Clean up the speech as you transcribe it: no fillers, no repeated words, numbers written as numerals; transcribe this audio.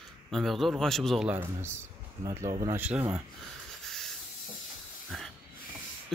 Mana bu yoqda urg'ochi buzoqlarimiz. Hurmatli obunachilar, mana.